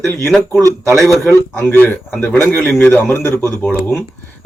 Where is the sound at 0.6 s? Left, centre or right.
Right.